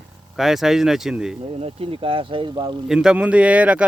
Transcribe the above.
కాయ సైజు నచ్చింది. నచ్చింది, కాయ సైజు బాగుంది. ఇంతకుముందు ఏ ఏ రకాల?